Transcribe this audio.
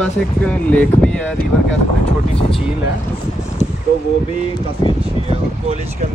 वैसे एक लेक भी है, रिवर कह सकते हैं, छोटी सी झील है, तो वो भी काफ़ी अच्छी है। और कॉलेज के